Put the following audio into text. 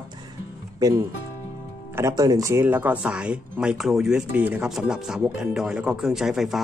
เป็น อะแดปเตอร์ 1 ชิ้น แล้วก็สาย Micro USB นะครับสำหรับสาวก Android แล้วก็เครื่องใช้ไฟฟ้า